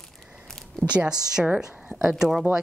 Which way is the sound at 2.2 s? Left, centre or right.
Centre.